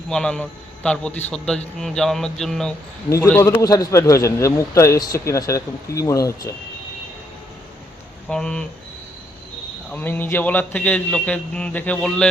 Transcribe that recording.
বানানোর, তার প্রতি শ্রদ্ধা জানানোর জন্য। নিজে কতটুকু স্যাটিসফাইড হয়েছেন যে মুখটা এসছে কিনা, সেরকম কি মনে হচ্ছে? এখন আমি নিজে বলার থেকে লোকে দেখে বললে।